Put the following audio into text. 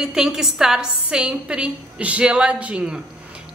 Ele tem que estar sempre geladinho.